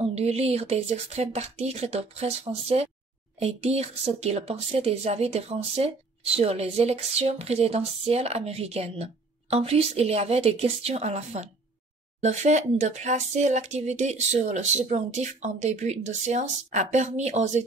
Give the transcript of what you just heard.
Ont dû lire des extraits d'articles de presse français et dire ce qu'ils pensaient des avis des Français sur les élections présidentielles américaines. En plus, il y avait des questions à la fin. Le fait de placer l'activité sur le subjonctif en début de séance a permis aux